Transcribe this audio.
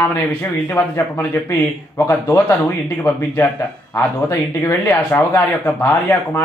అనే విషయం ఇంటి వద్ద చెప్పమని చెప్పి ఒక దూతను ఇంటికి పంపించారట. ఆ దూత ఇంటికి వెళ్ళి ఆ షావుకారి యొక్క భార్య కుమారుడు.